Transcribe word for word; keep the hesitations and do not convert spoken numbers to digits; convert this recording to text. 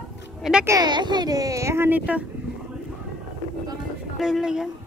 এটাকে রে এখানে তো।